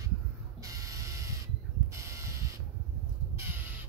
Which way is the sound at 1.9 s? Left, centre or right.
Right.